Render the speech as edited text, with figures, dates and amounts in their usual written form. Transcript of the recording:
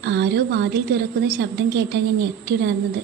ആരോ വാതിൽ തുറക്കുന്ന ശബ്ദം കേട്ടാണ് ഞാൻ ഞെട്ടിയുണർന്നത്.